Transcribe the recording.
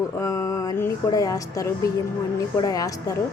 అన్నీ కూడా వేస్తారు, బియ్యము అన్నీ కూడా వేస్తారు.